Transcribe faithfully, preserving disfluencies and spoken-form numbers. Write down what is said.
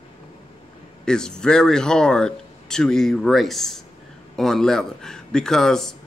It's very hard to erase on leather because